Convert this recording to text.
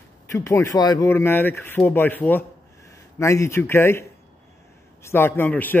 2.5 automatic, 4x4, 92K, stock number